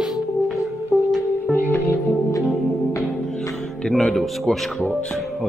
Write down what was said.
Didn't know there were squash courts. Oh,